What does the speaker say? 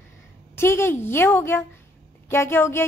ठीक है, ये हो गया। क्या क्या हो गया?